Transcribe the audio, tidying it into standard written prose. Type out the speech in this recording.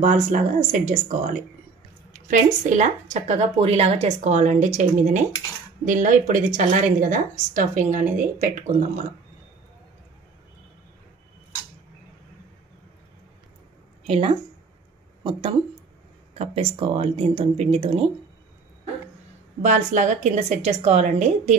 Balls లాగా set చేసుకోవాలి. Friends, ఇలా చక్కగా పూరీలాగా చేసుకోవాలండి చేయి మీదనే. దీనిలో ఇప్పుడు ఇది చల్లారింది కదా, స్టఫింగ్ అనేది పెట్టుకుందాం మనం. ఇలా మొత్తం కప్పేసుకోవాలి దీంతో పిండితోని. బాల్స్ లాగా కింద సెట్ చేసుకోవాలండి.